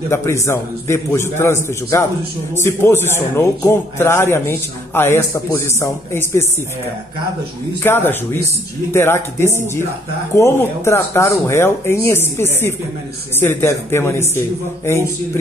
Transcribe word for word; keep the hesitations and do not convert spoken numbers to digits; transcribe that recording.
Da prisão depois do trânsito em julgado, se posicionou contrariamente a esta posição em específica. Cada juiz terá que decidir como tratar o réu em específico, se ele deve permanecer em